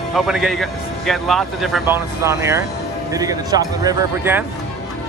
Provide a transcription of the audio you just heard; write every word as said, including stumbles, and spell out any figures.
Hoping to get you guys, get lots of different bonuses on here. Maybe get the Chocolate River if we can.